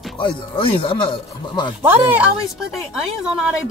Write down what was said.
Why is the onions? I'm not. Why do they always put their onions on all their